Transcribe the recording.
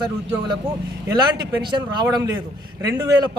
ఉద్యోగులకు ఎలాంటి పెన్షన్ రావడం లేదు. 2000.